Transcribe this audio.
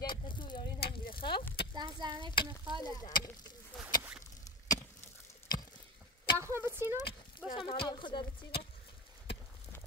تو یارین هم می‌ره خب؟ دست در نکنه خاله. تا خون بچینم؟ باشم. خدا بچینم.